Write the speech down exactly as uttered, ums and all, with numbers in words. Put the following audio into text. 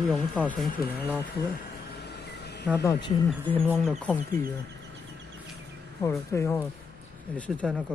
用大绳子把它拉出来，拉到前前方的空地啊。后来最后也是在那个。